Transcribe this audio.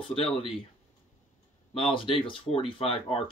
Fidelity Miles Davis 45